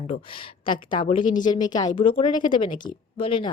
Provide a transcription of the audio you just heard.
তা বলে কি নিজের মেয়েকে আইবুড়ো করে রেখে দেবে নাকি? বলে না।